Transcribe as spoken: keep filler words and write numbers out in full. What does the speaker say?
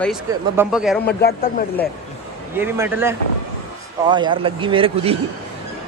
भाई इसके मैं बम्पर कह रहा हूँ, मडगार्ड तक मेटल है, ये भी मेटल है। आ यार लग गई मेरे खुद ही।